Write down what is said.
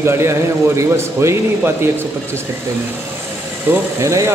गाड़ियां हैं वो रिवर्स हो ही नहीं पाती 125 कट्टे में। तो है ना।